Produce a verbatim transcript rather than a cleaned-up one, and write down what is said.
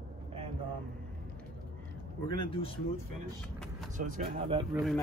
And um, we're gonna do smooth finish. So it's gonna have that really nice.